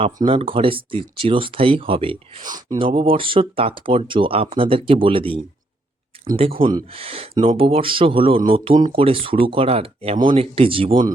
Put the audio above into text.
আপনার ঘরে চিরস্থায়ী হবে। নববর্ষর তাৎপর্য আপনাদেরকে বলে দিই। দেখুন, নববর্ষ হলো নতুন করে শুরু করার এমন একটি জীবন।